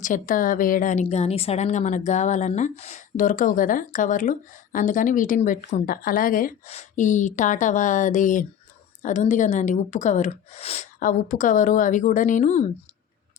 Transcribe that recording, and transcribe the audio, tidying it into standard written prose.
చెత్త వేయడానికి కానీ సడన్గా మనకు కావాలన్నా దొరకవు కదా కవర్లు, అందుకని వీటిని పెట్టుకుంటా. అలాగే ఈ టాటా అది ఉంది కదండి ఉప్పు కవరు, ఆ ఉప్పు కవరు అవి కూడా నేను.